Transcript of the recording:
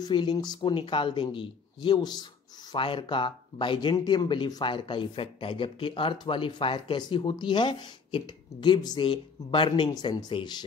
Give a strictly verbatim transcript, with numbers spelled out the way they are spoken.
Feelings को निकाल देंगी। ये उस फायर का, बाइजेंटियम वाली फायर का इफेक्ट है। जबकि अर्थ वाली फायर कैसी होती है? It gives a burning sensation.